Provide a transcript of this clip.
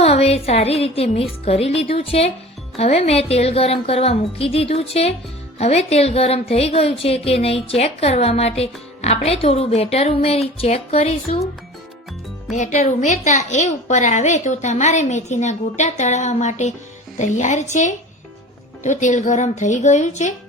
હવે સારી રીતે મિક્સ કરી લીધું છે. હવે મેં તેલ ગરમ કરવા મૂકી દીધું છે. હવે તેલ ગરમ થઈ ગયું છે કે નહીં ચેક કરવા માટે આપણે થોડું બેટર ઉમેરી ચેક કરીશું. બેટર ઉમેરતા એ ઉપર આવે તો તમારે મેથીના ગોટા તળાવવા માટે તૈયાર છે. તો તેલ ગરમ થઈ ગયું છે.